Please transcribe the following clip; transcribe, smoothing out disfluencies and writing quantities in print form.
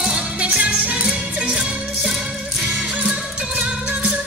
ってシャシャレツションション。